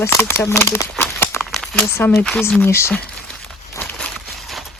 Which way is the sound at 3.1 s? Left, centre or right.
Centre.